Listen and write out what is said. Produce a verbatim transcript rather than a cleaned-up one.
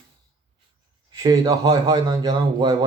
Şeydə hay-hayla gələn vay vay.